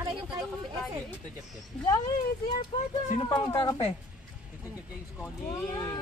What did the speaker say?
Joey, it's your photo. Sino pa magkakape? Tito Jeff is calling.